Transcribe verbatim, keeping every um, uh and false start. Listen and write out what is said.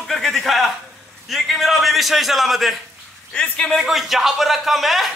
करके दिखाया। ये कैमरा अभी भी सही सलामत है। इस कैमरे को यहाँ पर रखा मैं।